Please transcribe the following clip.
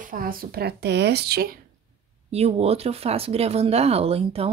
Faço para teste e o outro eu faço gravando a aula. Então,